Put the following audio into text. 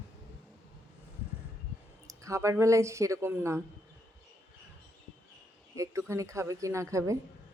খাবার বেলায় সেরকম না, একটুখানি খাবে কি না খাবে।